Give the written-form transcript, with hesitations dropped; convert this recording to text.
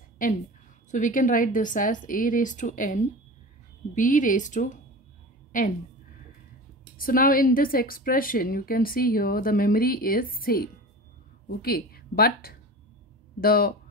n. So we can write this as a raised to n, b raised to n. So now in this expression you can see here the memory is same, okay, but the